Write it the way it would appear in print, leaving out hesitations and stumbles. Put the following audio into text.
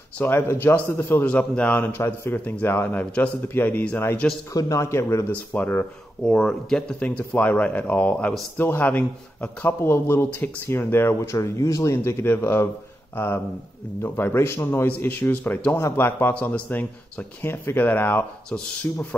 So I've adjusted the filters up and down and tried to figure things out, and I've adjusted the PIDs, and I just could not get rid of this flutter or get the thing to fly right at all. I was still having a couple of little ticks here and there, which are usually indicative of vibrational noise issues, but I don't have black box on this thing, so I can't figure that out. So it's super frustrating.